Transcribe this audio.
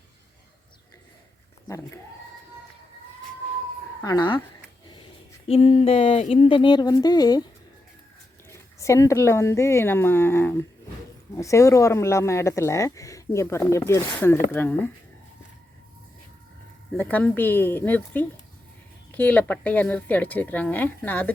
பாருங்க. ஆனால் இந்த நேர் வந்து சென்டரில் வந்து நம்ம செவுரோரம் இல்லாமல் இடத்துல இங்கே பாருங்கள் எப்படி அடிச்சு தந்துருக்குறாங்கன்னு. இந்த கம்பி நிறுத்தி கீழே பட்டையாக நிறுத்தி அடிச்சிருக்கிறாங்க. நான்.